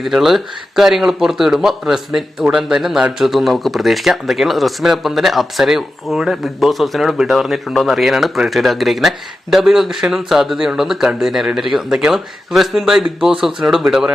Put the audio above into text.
രീതിയിലുള്ള കാര്യങ്ങൾ പുറത്തു വിടുമ്പോൾ റസ്മിൻ ഉടൻ തന്നെ നാട്ടിലെത്തും നമുക്ക് പ്രതീക്ഷിക്കാം. എന്തൊക്കെയാണ് റസ്മിനൊപ്പം തന്നെ അപ്സരയുടെ ബിഗ് ബോസ് ഹൗസിനോട് വിട പറഞ്ഞിട്ടുണ്ടോ എന്ന് അറിയാനാണ് പ്രേക്ഷകർ ആഗ്രഹിക്കുന്നത്. ഡബിൾ എവിക്ഷനും സാധ്യതയുണ്ടോന്ന് കണ്ടു തന്നെ അറിയേണ്ടിയിരിക്കും. എന്തൊക്കെയാണ് റസ്മിൻ bye big boss ഹൗസിനോട് വിട.